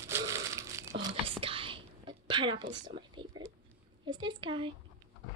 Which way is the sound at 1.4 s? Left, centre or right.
Centre.